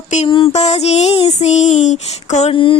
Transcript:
పింపజేసి.